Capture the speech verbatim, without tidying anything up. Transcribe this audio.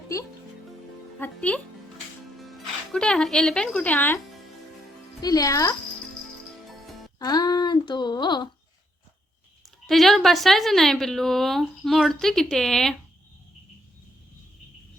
हत्ती, हत्ती कुठे आहे? एलिफंट कुठे आहे पिल्या? हा, तो त्याच्यावर बसायचं नाही पिल्लू, मोडतं किती.